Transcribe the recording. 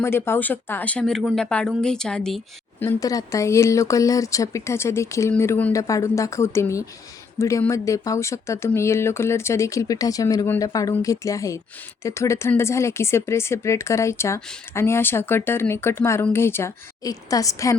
मध्ये पाहू शकता अशा मिरगुंड्या पाडून घ्यायच्या आधी. नंतर आता येल्लो कलरच्या पिठाच्या देखील मिरगुंड्या पाडून दाखवते मी. व्हिडिओमध्ये पाहू शकता तुम्ही येल्लो कलरच्या देखील पिठाच्या मिरगुंड्या पाडून घेतल्या आहेत. ते थोडे थंड झाल्या की सेपरेट सेपरेट करायच्या आणि अशा कटरने कट मारून घ्यायच्या. 1 तास फॅन.